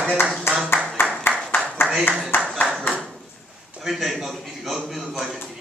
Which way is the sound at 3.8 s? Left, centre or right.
Centre.